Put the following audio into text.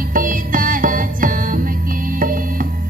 के तारा चमके।